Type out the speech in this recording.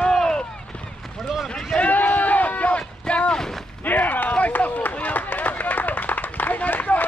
Yeah! Nice hustle, Liam. Hey, nice job.